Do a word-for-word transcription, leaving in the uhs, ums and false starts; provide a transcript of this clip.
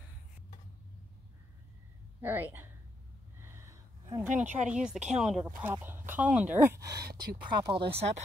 All right, I'm gonna try to use the calendar to prop, colander to prop all this up.